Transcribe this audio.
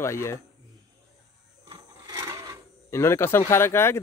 भाई है। इन्होंने कसम खा रखा है कि।